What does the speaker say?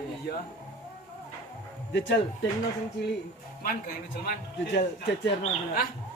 Iya. Jajal dengno sing cilik. Man, gawe jajal man. Jajal jejerno. Hah?